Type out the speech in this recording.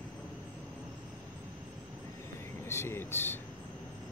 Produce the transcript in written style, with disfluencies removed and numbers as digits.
You can see it's